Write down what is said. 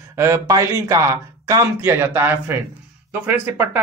Piling का काम किया जाता है फ्रेंड। तो फ्रेंड्स ये पटना।